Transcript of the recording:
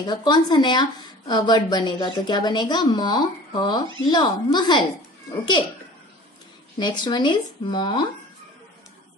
कौन सा नया वर्ड बनेगा? तो क्या बनेगा? म ह ल, महल। Okay, next one is म।